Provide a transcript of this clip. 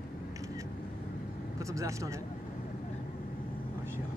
Put some zest on it. Oh shit.